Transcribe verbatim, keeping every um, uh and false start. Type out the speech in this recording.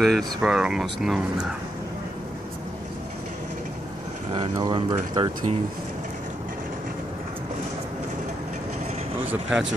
It's about almost noon. Uh, November thirteenth. There was a patch of